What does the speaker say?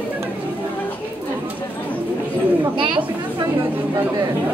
ね。